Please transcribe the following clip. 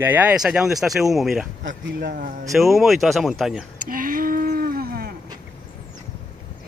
De allá es allá donde está ese humo, mira. Aquí la... Ese humo y toda esa montaña. Ah.